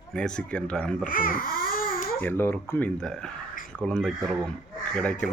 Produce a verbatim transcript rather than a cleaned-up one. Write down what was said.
நேசிக்கின்ற அன்பர்களும் எல்லோருக்கும் இந்த குழந்தை பருவம் கிடைக்க.